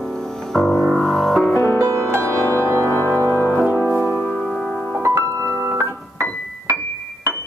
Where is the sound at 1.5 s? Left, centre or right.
Left.